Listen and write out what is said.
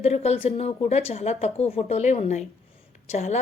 ఇద్దరు కలిసి ఉన్నవి కూడా చాలా తక్కువ ఫోటోలే ఉన్నాయి. చాలా.